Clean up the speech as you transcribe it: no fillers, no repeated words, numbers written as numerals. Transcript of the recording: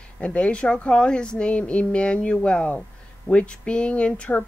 And they shall call his name Emmanuel, which being